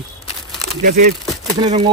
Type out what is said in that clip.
जैसे कितने रंगों।